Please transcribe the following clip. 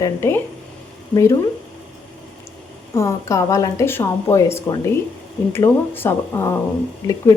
అంటే మీరు కావాలంటే షాంపూ వేసుకోండి. ఇంట్లో లిక్విడ్.